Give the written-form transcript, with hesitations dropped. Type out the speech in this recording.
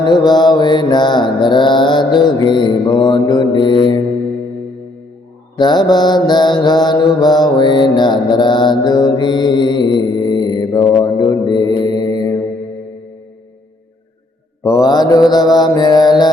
Sabbadhammānubhāvena sadā sukhī bhavantu te. Sabbasaṅghānubhāvena sadā sukhī bhavantu te. Bhavatu sabbamaṅgalaṃ,